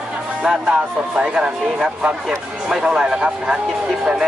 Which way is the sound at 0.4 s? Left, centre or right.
Centre.